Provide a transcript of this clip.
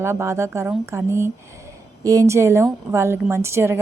బాధాకరం. కానీ ఏం చేయలేం, వాళ్ళకి మంచి జరగాలి.